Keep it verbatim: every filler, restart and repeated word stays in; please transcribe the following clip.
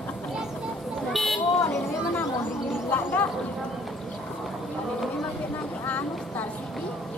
Oh, ada yang mana mau di ladda. Ini memang nanti anu star city.